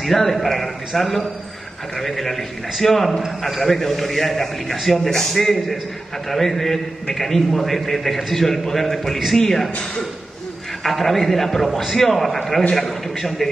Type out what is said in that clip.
Para garantizarlo a través de la legislación, a través de autoridades de aplicación de las leyes, a través de mecanismos de ejercicio del poder de policía, a través de la promoción, a través de la construcción de